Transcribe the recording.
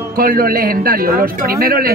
Con los legendarios, los primeros.